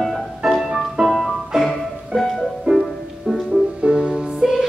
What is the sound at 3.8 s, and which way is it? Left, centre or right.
Music, right.